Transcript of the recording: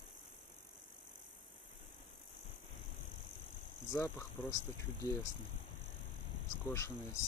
Запах просто чудесный. Скошенное.